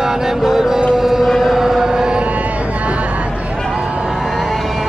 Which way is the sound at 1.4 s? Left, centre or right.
Centre.